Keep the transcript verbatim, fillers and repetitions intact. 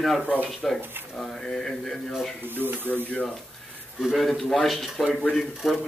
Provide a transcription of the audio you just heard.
Out across the state, uh, and, and the officers are doing a great job. We've added the license plate reading equipment.